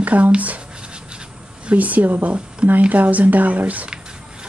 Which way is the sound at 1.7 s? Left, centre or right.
Right.